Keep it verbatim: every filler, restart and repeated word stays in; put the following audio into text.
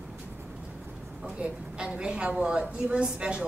Okay, and we have uh, even special.